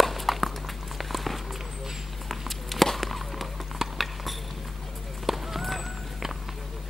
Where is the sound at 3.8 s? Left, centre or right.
Centre.